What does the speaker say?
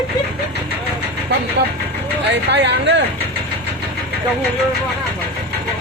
ปั๊มไอ้ปลายางเด้อ เจ้าหูอยู่ว่าหน้าข่อย